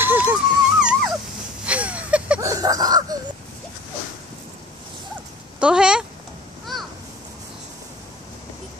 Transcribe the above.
또 해?